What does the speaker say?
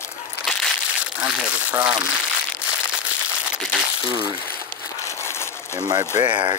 I have a problem with this food in my bag.